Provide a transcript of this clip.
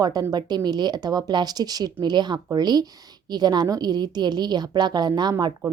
Cotton ಬಟ್ಟೆ ಮೇಲೆ ಅಥವಾ ಪ್ಲಾಸ್ಟಿಕ್ ಶೀಟ್ ಮೇಲೆ ಹಾಕ್ಕೊಳ್ಳಿ. ಈಗ ನಾನು ಈ ರೀತಿಯಲ್ಲಿ ಈ ಹಪ್ಪಳಗಳನ್ನು ಮಾಡ್ಕೊಂಡು.